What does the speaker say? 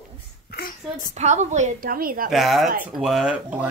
So it's probably a dummy that That's what.